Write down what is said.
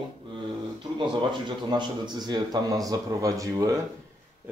Trudno zobaczyć, że to nasze decyzje tam nas zaprowadziły.